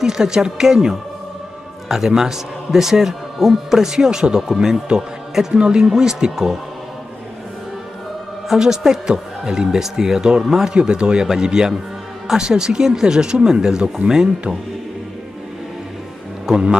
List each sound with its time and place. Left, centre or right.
0.0 s speech: centre
8.5 s speech: centre
10.7 s speech: right
16.4 s a man's voice: right